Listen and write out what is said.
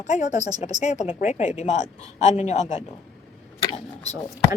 Kayo, tapos nasa labas kayo, pag nag-cry-cry, di ano nyo agad, oh. Ano, so,